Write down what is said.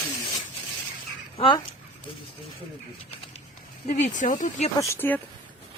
А? Дивіться, отут є паштет.